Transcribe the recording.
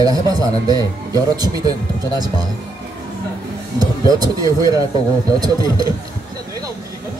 내가 해봐서 아는데 여러 춤이든 도전하지 마. 넌 몇 초 뒤에 후회를 할 거고 몇 초 뒤에. 진짜 뇌가 움직일걸?